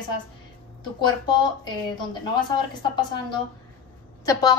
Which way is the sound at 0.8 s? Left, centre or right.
Centre.